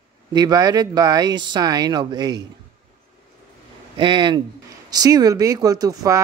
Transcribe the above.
divided by sine of A. And C will be equal to